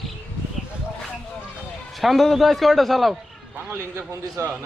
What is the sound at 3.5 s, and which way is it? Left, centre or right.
Speech, right.